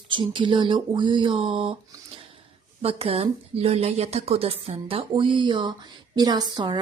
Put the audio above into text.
Çünkü Lola uyuyor. Bakın, Lola yatak odasında uyuyor. Biraz sonra.